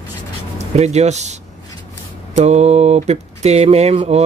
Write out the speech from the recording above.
Radius to 50 mm.